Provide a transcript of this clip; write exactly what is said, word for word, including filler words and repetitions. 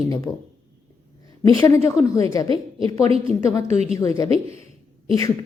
নেব। মেশানো যখন হয়ে যাবে, এরপরেই কিন্তু আমার তৈরি হয়ে যাবে এই শুটকি।